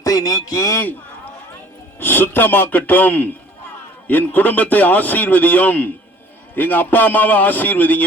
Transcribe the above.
நீக்கி சுத்தமாக்கட்டும். என் குடும்பத்தை ஆசீர்வதியும். எங்க அப்பா அம்மாவை ஆசீர்வதிங்க.